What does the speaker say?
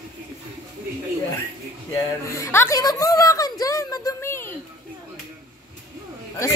Aki, wag mo hawakan dyan. Madumi.